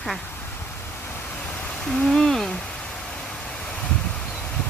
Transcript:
ค่ะ